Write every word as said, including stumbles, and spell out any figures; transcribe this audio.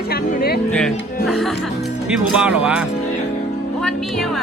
ฉันอยู่ดิ เนี่ย มีผู้บ่าวเหรอวะ วันมียังวะ